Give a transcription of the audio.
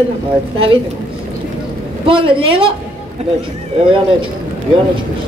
Ajde. Da vidimo. Pogled lijevo. Neću, evo ja neću. Ja neću.